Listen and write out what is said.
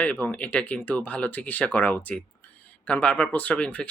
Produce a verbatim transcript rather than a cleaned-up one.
এবং এটা কিন্তু ভালো চিকিৎসা করা উচিত। কারণ বারবার প্রস্রাবে ইনফেকশন।